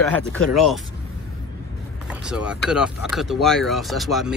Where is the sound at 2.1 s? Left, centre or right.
Centre.